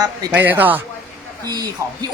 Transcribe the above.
ไปไหนต่อ ที่ของพี่